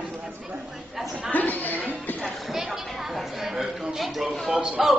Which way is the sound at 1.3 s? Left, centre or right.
Left.